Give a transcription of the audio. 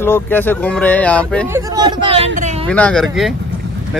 लोग कैसे घूम रहे हैं यहाँ पे बिना घर के।